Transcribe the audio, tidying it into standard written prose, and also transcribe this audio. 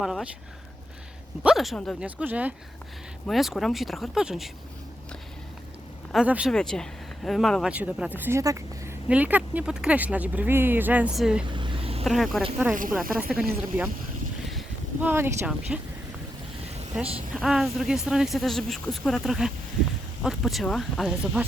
Malować, bo doszłam do wniosku, że moja skóra musi trochę odpocząć. A zawsze wiecie, malować się do pracy. W sensie tak delikatnie podkreślać brwi, rzęsy, trochę korektora i w ogóle. A teraz tego nie zrobiłam, bo nie chciałam się też. A z drugiej strony chcę też, żeby skóra trochę odpoczęła, ale zobaczcie.